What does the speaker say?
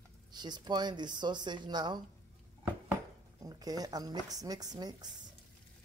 She's pouring the sausage now. Okay, and mix, mix, mix.